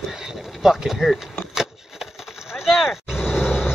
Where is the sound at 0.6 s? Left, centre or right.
Centre.